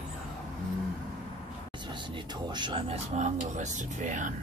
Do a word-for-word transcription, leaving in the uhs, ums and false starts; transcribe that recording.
Jetzt müssen die Toastscheiben erstmal angeröstet werden.